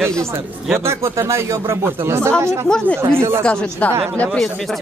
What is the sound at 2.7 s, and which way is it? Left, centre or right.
Speech, centre.